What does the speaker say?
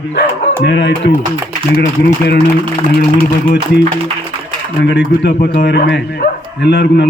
ನೇರ ಆಯಿತು. ನಂಗಡ ಗುರುಕರಣ, ನಂಗಡ ಊರು ಭಗವತಿ, ನಂಗಡ ಇಗ್ಗುತ್ತಪ್ಪ ಕಾವೇರಮ್ಮೆ ಎಲ್ಲರಿಗೂ.